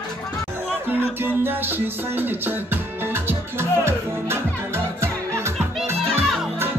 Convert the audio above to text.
Looking at she signed the check. Check your phone for.